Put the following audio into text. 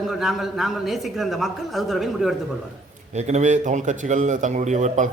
நாங்கள் நேசிக்கிற அந்த மக்கள் அது தொடர்பில் முடிவெடுத்துக் கொள்வார்கள். ஏற்கனவே தமிழ் கட்சிகள் தங்களுடைய வேட்பாளர்.